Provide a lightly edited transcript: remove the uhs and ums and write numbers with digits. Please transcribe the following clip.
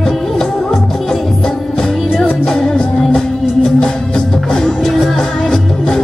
हो कि रेशम मेरो जवानी। प्यारी।